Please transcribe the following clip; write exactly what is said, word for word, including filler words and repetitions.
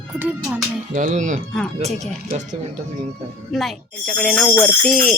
कुठे झालंय? झालं ना? हां, ठीक आहे. जास्त मिनिटाचं घेऊन काय? नाही. त्यांच्याकडे ना वरती.